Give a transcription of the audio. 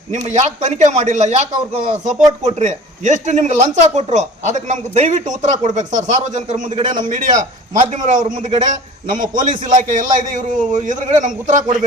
ನಿಮ್ಮ ಯಾಕೆ ತನಿಖೆ ಮಾಡಿಲ್ಲ? ಯಾಕೆ ಅವ್ರಿಗೆ ಸಪೋರ್ಟ್ ಕೊಟ್ರಿ? ಎಷ್ಟು ನಿಮ್ಗೆ ಲಂಚ ಕೊಟ್ಟರು? ಅದಕ್ಕೆ ನಮ್ಗೆ ದಯವಿಟ್ಟು ಉತ್ತರ ಕೊಡ್ಬೇಕು ಸರ್. ಸಾರ್ವಜನಿಕರ ಮುಂದ್ಗಡೆ, ನಮ್ಮ ಮೀಡಿಯಾ ಮಾಧ್ಯಮದವ್ರ ಮುಂದ್ಗಡೆ, ನಮ್ಮ ಪೊಲೀಸ್ ಇಲಾಖೆ ಎಲ್ಲ ಇದೆ, ಇವರು ಎದುರುಗಡೆ ನಮ್ಗೆ ಉತ್ತರ ಕೊಡಬೇಕು.